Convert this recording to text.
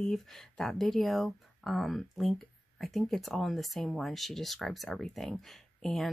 Leave that video link. I think it's all in the same one. She describes everything. And